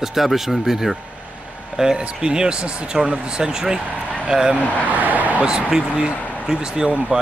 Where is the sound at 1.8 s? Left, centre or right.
Centre.